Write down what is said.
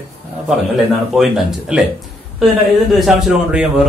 പറഞ്ഞു അല്ലേ? എന്താണ്? 0.5 അല്ലേ? അപ്പൊ ഇതിന്റെ ദശാംശ രൂപം കണ്ടുപിടിക്കാൻ വേറെ